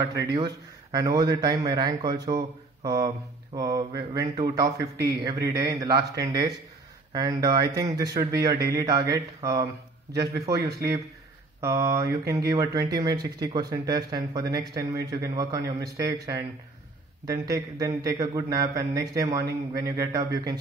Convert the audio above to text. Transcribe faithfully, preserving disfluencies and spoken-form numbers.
Reduced, and over the time my rank also uh, uh, went to top fifty every day in the last ten days. And uh, I think this should be your daily target. Um, just before you sleep, uh, you can give a twenty minute sixty question test, and for the next ten minutes you can work on your mistakes and then take then take a good nap, and next day morning when you get up you can